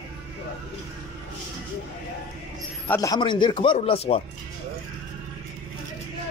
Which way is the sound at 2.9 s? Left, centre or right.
Centre.